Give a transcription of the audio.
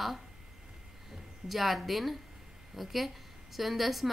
Jardin. Okay, so in this